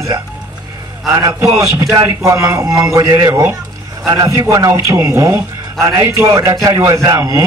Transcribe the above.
Anakuwa hospitali kwa mangojeleo, anafikwa na uchungu, anaitwa daktari wa zamu.